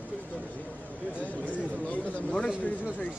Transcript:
Model స్టడీస్లో.